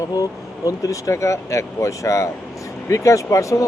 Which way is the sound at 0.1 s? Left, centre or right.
Left.